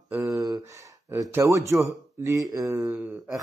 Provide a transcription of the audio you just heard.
توجه.